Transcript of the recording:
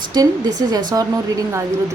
Still this is yes or no reading ಆಗಿರೋದ್ರಿಂದ.